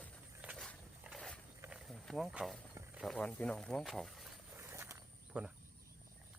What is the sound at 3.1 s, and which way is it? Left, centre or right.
Speech, centre.